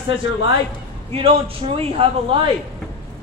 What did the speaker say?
As your life, you don't truly have a life.